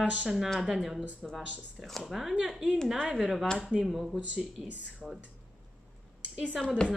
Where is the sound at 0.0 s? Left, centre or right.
Right.